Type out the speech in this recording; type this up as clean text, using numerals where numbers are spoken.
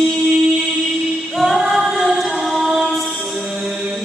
By the dawn's.